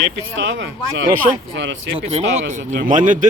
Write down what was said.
Є підстави? Зараз. Прошу? Зараз є підстави Затримувати? У затримати. мене.